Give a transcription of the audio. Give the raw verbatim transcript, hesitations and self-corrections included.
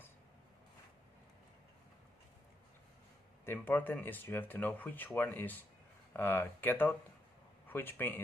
The important is you have to know which one is uh, cathode, which pin.